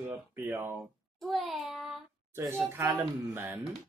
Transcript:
车标。对啊。这是它的门。